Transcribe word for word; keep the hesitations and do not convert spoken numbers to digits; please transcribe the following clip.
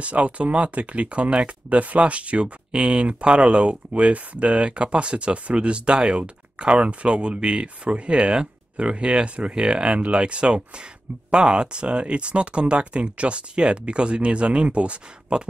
Automatically connect the flashtube in parallel with the capacitor through this diode. Current flow would be through here, through here, through here, and like so. But uh, it's not conducting just yet because it needs an impulse. But